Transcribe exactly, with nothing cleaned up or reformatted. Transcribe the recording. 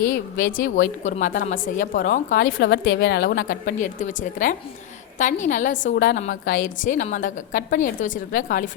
Veg white kurma தான் நம்ம செய்ய போகிறோம். காலிஃப்ளவர் தேவையான அளவு நான் கட் பண்ணி எடுத்து வச்சுருக்கிறேன். தண்ணி நல்லா சூடாக நமக்கு ஆயிடுச்சு. நம்ம அந்த கட் பண்ணி எடுத்து வச்சுருக்கிற காலிஃப்ளவர்.